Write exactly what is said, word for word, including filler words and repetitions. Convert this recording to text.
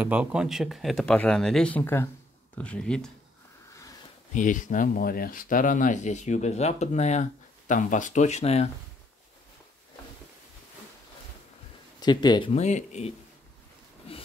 Балкончик, это пожарная лесенка, тоже вид есть на море. Сторона здесь юго-западная, там восточная. Теперь мы